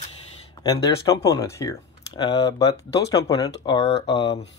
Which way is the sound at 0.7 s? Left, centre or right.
Centre.